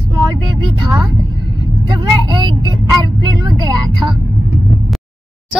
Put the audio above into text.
Small baby था तब मैं एक दिन एरोप्लेन में गया था।